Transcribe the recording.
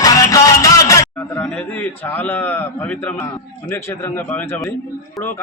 జాతర అనేది చాలా పవిత్రమైన పుణ్యక్షేత్రంగా భావించబడి ఇప్పుడు.